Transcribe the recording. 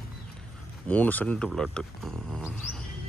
3 cent plot.